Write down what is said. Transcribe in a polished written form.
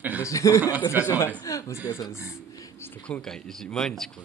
お疲れ様です。お疲れ様です。ちょっと今回、毎日これ。